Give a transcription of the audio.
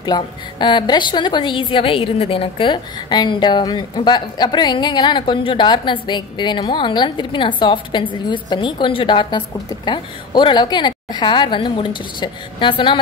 Brush வந்து கொஞ்சம் ஈஸியாகவே இருந்தது எனக்கு. அண்ட் அப்புறம் எங்கெங்கெல்லாம் எனக்கு கொஞ்சம் டார்க்னஸ் வேணுமோ அங்கெல்லாம் திருப்பி நான் soft pencil use பண்ணி கொஞ்சம் டார்க்னஸ் கொடுத்துட்டேன். ஓரளவுக்கு எனக்கு ஹேர் வந்து முடிஞ்சிருச்சு. நான் சொன்ன.